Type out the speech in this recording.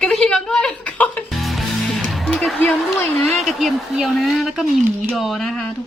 กระเทียมด้วยทุกคน มีกระเทียมด้วยนะ กระเทียมเจียวนะ แล้วก็มีหมูยอนะคะทุก